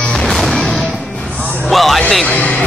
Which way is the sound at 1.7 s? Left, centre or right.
Centre.